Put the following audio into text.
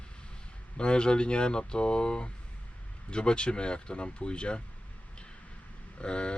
No jeżeli nie, no to zobaczymy, jak to nam pójdzie.